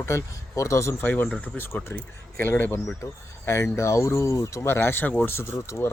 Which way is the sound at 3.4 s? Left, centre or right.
Left.